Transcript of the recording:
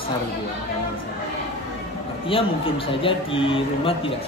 Besar itu ya, makanan besar. Artinya mungkin saja di rumah tidak.